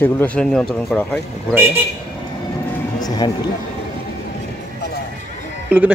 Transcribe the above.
সেগুলো আসলে নিয়ন্ত্রণ করা হয় ঘোরায় হ্যান্ডেল। এগুলো কিন্তু।